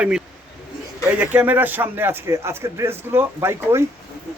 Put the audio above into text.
এই যে ক্যামেরার সামনে আজকে ড্রেসগুলো বাই কই।